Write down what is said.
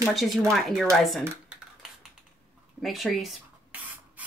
Much as you want in your resin. Make sure you